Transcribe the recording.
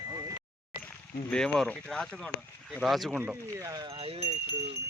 భీమవరం. ఇటు రాచకొండ. రాచకొండ. హైవే ఇప్పుడు.